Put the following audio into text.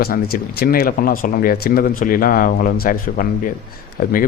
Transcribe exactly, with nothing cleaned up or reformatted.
சந்திச்சிருப்பீங்க. சின்ன இழப்புலாம் சொல்ல முடியாது, சின்னதுன்னு சொல்லிலாம் அவங்கள வந்து சாட்டிஸ்ஃபை பண்ண முடியாது. அது மிக.